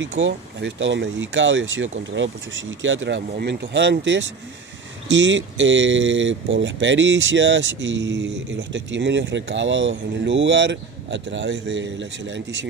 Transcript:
Había estado medicado y había sido controlado por su psiquiatra momentos antes, y por las pericias y los testimonios recabados en el lugar a través de la excelentísima.